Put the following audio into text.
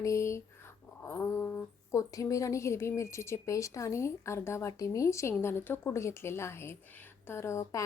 आणि कोथिंबीर आणि हिरवी मिरचीची पेस्ट आणि अर्धा वाटी मी शेंगदाण्याचं कूट घेतलेलं आहे. तर.